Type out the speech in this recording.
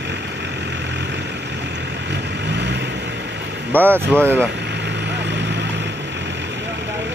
बस बस।